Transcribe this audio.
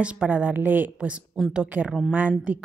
Para darle pues un toque romántico.